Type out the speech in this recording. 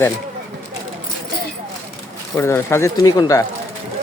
দেন। করে দাও। সাজিদ, তুমি কোনটা?